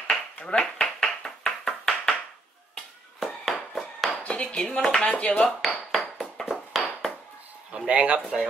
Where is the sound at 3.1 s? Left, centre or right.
Centre.